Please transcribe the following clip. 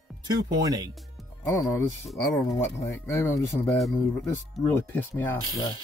2.8. I don't know. I don't know what to think. Maybe I'm just in a bad mood, but this really pissed me off today.